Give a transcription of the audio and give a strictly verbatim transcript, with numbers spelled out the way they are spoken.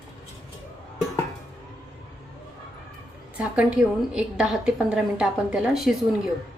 झाकण ठेवून एक दहा ते पंधरा मिनटं आपण त्याला शिजवून घेऊ.